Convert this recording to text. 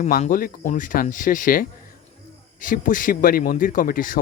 মাঙ্গলিক অনুষ্ঠান শেষে শিবপুর শিববাড়ি মন্দির কমিটির।